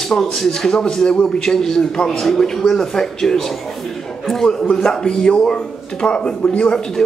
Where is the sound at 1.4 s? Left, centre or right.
Centre.